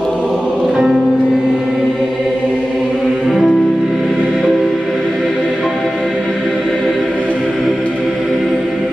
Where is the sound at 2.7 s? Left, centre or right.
Centre.